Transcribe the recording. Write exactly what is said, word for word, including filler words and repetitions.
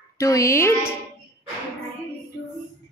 To eat.